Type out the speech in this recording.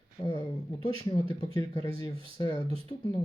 Уточнювати по кілька разів, все доступно.